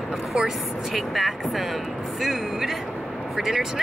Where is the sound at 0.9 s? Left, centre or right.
Centre.